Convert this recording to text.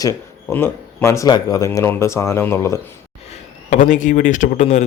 ഒന്ന് മനസ്സിലാക്കുക അതെങ്ങനെയുണ്ട് സാധനം എന്നുള്ളത്. അപ്പോൾ നിങ്ങൾക്ക് ഈ വീഡിയോ ഇഷ്ടപ്പെട്ടു എന്ന്.